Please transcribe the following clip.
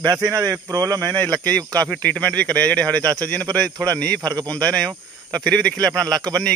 वैसे इन्हां दे प्रॉब्लम है, इन्हां दी लक्के दी काफी ट्रीटमेंट भी करेआ जेह्ड़े साढ़े चाचा जी ने, पर थोह्ड़ा नहीं फर्क पौंदा इन्हां जो। तां फिर भी दिक्खी लै अपना लक्क बन्नी।